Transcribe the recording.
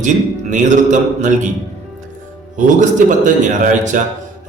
ജിൻ നേതൃത്വം നൽകി. ഓഗസ്റ്റ് 10 ഞായറാഴ്ച.